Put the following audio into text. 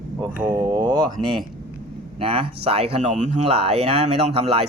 โอ้โห นี่ นะ สายขนมทั้งหลายนะ ไม่ต้องทำลาย